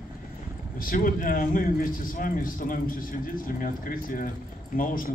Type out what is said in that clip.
Сегодня мы вместе с вами становимся свидетелями открытия молочной.